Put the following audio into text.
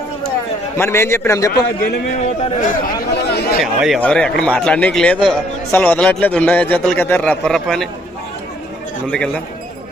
మనం ఏం చెప్పినాం చెప్పు. ఎవరు ఎక్కడ మాట్లాడనీకి లేదు, అసలు వదలట్లేదు. ఉన్నాయి జతలు కదా రప్ప రప్ప అని. ముందుకెళ్దాం.